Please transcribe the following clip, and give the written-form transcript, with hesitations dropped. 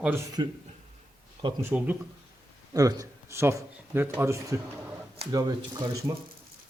Arı sütü katmış olduk. Evet, saf, net arı sütü ilave ettik karışıma.